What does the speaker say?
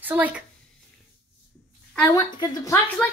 So like, I went, because the plaque is like